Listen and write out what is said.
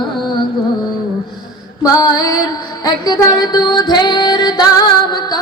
গো। মায়ের এক ধার দুধের দাম।